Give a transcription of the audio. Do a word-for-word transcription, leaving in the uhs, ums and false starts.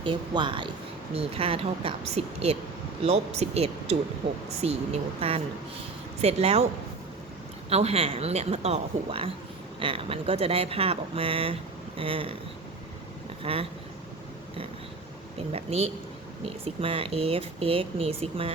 Fy มีค่าเท่ากับ สิบเอ็ด ลบ สิบเอ็ดจุดหกสี่ นิวตัน เสร็จแล้วเอาหางเนี่ยมาต่อหัว อ่า มันก็จะได้ภาพออกมา อ่า นะคะ อ่า เป็นแบบนี้ นี่ซิกมา F x นี่ซิกมา